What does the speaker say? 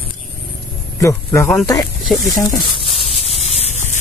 Loh, lah kok entek sik pisang teh.